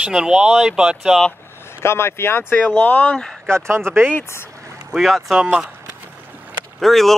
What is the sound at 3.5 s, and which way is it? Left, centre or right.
Speech, right.